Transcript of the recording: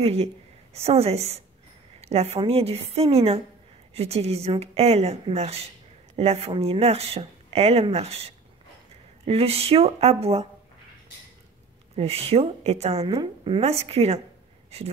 Singulier, sans S. La fourmi est du féminin. J'utilise donc elle marche. La fourmi marche. Elle marche. Le chiot aboie. Le chiot est un nom masculin. Je